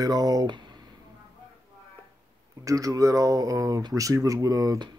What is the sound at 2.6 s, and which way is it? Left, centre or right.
Speech, right.